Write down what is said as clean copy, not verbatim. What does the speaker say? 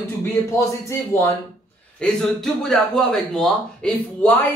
To be a positive one. Et zot tou pou dakor avek mwa, if y